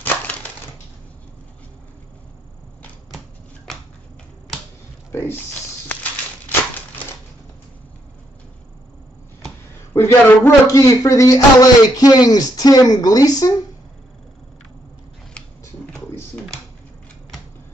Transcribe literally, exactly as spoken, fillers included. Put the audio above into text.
Base. We've got a rookie for the L A Kings, Tim Gleason. Tim Gleason.